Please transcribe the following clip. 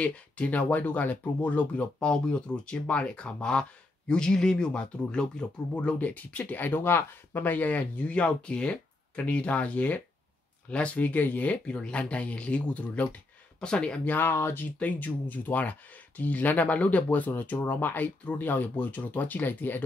Dana White တို့ကလည်း promote လုပ်ပြီးတော့ပေါင်းပြီးတော့သူတို့ကျင်းပတဲ့အခါမှာမြို့ကြီးလေးမြို့မှာသူတို့လုပ်ပြီးတော့ promote လုပ်တဲ့အထိဖြစ်တယ်။အဲတုန်းကမမရရ New York ရဲ့ကနေဒါရဲ့ Las Vegas ရဲ့ပြီးတော့ London ရဲ့လေးခုသူတို့လုပ်တယ်။ပိုက်ဆံတွေအများကြီးသိန်းကျူယူသွားတာ။ဒီလန်ဒန်မှာလုပ်တဲ့ပွဲဆိုတော့ကျွန်တော်တို့မှအဲ့သူတို့နှစ်ယောက်ရဲ့ပွဲကိုကျွန်တော်သွားကြည့်လိုက်သေးတယ်။